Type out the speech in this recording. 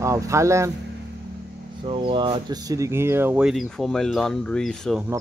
Thailand. So just sitting here waiting for my laundry, so not.